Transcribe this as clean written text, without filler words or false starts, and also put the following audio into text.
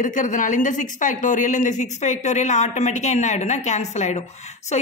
இருக்கிறதுனால இந்த 6 ஃபேக்டோரியல், இந்த 6 ஃபேக்டோரியல் ஆட்டோமேட்டிக்காக என்ன ஆகிடும்னா கேன்சல் ஆகிடும். ஸோ.